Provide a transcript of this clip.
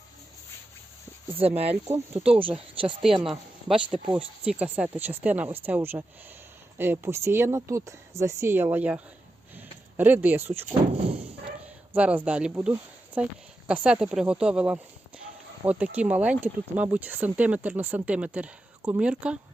Земельку. Тут вже частина, бачите, по ось ці касети, частина ось ця вже посіяна. Тут засіяла я редисочку. Зараз далі буду цей. Касети приготовила отакі маленькі, тут, мабуть, сантиметр на сантиметр комірка.